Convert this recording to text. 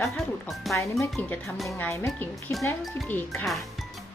แล้วถ้าหลุดออกไปนี่แม่กิ่งจะทำยังไงแม่กิ่งคิดแล้วคิดอีกค่ะ